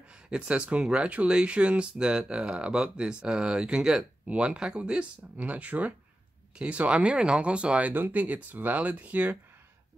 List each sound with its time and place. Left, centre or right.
0.1 s speech: centre
7.9 s speech: right